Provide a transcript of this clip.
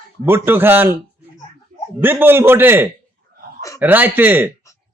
ভুট্টু খান বিপুল ভোটে রাইতে।